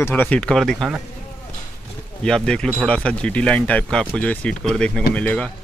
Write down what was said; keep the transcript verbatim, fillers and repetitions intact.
तो थोड़ा seat cover दिखाना, ये आप देख लो, थोड़ा सा G T line type का आपको जो है सीट कवर देखने को मिलेगा।